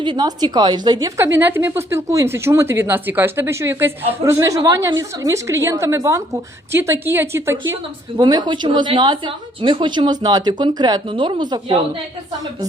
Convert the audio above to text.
Від нас тікаєш? Зайди в кабінет, і ми поспілкуємося. Чому ти від нас тікаєш? Тебе що, якесь А про що розмежування нам між клієнтами банку? Ті такі, а ті такі. Що нам Бо ми спілкуватися? хочемо Про одне й те саме, чи знати, ми що? хочемо знати конкретну норму закону. Я одне й те саме.